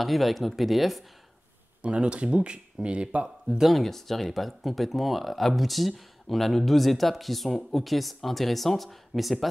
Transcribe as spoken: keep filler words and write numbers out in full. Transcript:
Arrive avec notre P D F, on a notre e-book, mais il n'est pas dingue, c'est-à-dire il n'est pas complètement abouti. On a nos deux étapes qui sont ok, intéressantes, mais c'est pas